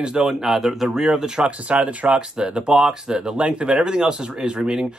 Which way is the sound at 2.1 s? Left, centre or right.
Centre.